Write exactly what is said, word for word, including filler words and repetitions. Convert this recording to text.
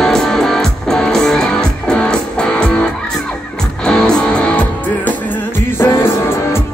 Living easy.